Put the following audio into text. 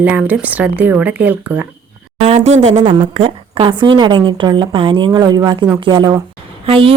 എല്ലാവരും ശ്രദ്ധയോടെ കേൾക്കുക. ആദ്യം തന്നെ നമുക്ക് കഫീൻ അടങ്ങിയിട്ടുള്ള പാനീയങ്ങൾ ഒഴിവാക്കി നോക്കിയാലോ?